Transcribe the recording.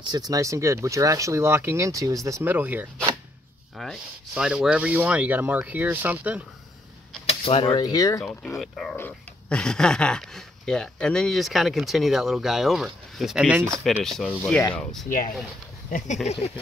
It sits nice and good. What you're actually locking into is this middle here. All right, slide it wherever you want. You got a mark here or something. Slide it right here. Don't do it. Yeah, and then you just kind of continue that little guy over. This piece is finished so everybody knows. Yeah.